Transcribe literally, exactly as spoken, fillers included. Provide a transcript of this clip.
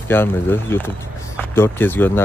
Gelmedi. YouTube dört kez gönderdi.